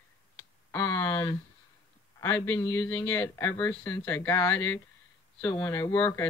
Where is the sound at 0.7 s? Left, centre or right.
Centre.